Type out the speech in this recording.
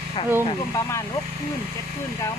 คลุม คลุมประมาณ6 คืน7 คืนก็